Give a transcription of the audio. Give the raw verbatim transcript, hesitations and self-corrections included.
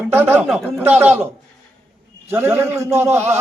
Ton quintal ಜನಗಳು ತಿನ್ನುವಂತ.